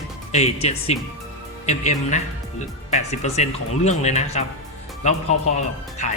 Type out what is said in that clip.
เอย70 mm นะหรือ 80%ของเรื่องเลยนะครับ แล้วพอๆกับถ่าย